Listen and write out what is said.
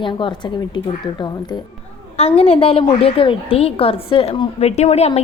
ഞാൻ കുറച്ചൊക്കെ വെട്ടി കൊടുത്തു കേട്ടോ. എന്നിട്ട് അങ്ങനെ എന്തായാലും മുടിയൊക്കെ വെട്ടി, കുറച്ച് വെട്ടിയ മുടി അമ്മ.